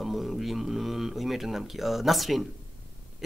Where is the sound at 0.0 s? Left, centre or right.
Centre.